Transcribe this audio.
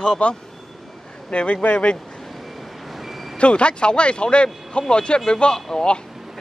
Hợp không? Để mình về mình thử thách 6 ngày 6 đêm không nói chuyện với vợ. Đúng không?